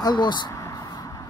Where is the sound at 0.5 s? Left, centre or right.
Left.